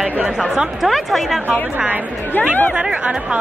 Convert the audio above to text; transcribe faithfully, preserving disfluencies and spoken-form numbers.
Themselves. Don't, don't I tell you that all the time? Yes. People that are unapologetic.